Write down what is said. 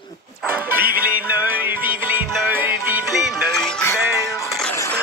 Vive les nœuds, vive les nœuds, vive les nœuds d'hiver.